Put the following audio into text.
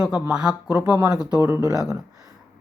యొక్క మహాకృప మనకు తోడుండులాగున.